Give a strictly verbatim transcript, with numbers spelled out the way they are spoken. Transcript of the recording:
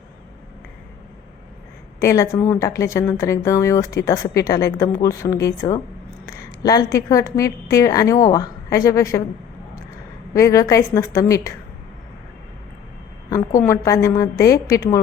तेलाचं मोहन टाकल्याच्या नंतर एकदम व्यवस्थित असं पिठाला एकदम गुळसून घ्यायचं. लाल तिखट, मीठ, तीळ आणि ओवा ह्याच्यापेक्षा वेगळं काहीच नसतं. मीठ आणि कोमट पाण्यामध्ये पीठ मळून.